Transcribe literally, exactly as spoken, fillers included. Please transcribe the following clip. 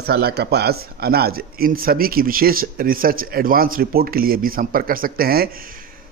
मसाला, कपास, अनाज, इन सभी की विशेष research advance report के लिए भी संपर्क कर सकते हैं।